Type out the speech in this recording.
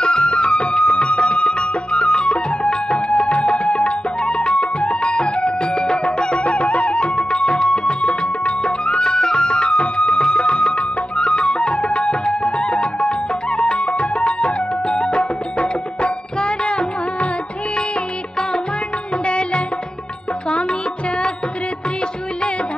करमध्ये कमंडल स्वामी चक्र त्रिशूल।